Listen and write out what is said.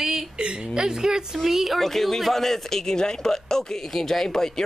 It scares me or you. Okay, we found that it's Aching Giant, but okay, Aching Giant, but you're.